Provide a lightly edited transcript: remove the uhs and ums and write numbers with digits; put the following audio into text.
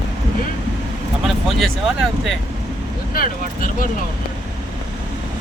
రమ్మని ఫోన్ చేసావా లేకపోతే? ఉన్నాడు, వాడు దర్బార్లో ఉన్నాడు.